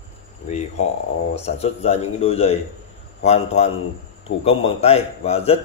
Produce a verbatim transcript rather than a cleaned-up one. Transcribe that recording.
Vì họ sản xuất ra những đôi giày hoàn toàn thủ công bằng tay và rất.